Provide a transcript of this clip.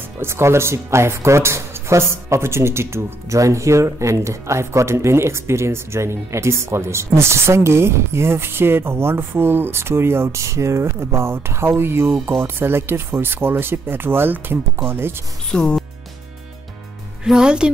Scholarship, I have got first opportunity to join here, and I have gotten many experience joining at this college. Mr. Sangay, you have shared a wonderful story out here about how you got selected for scholarship at Royal Thimphu College. So, Royal Thimphu.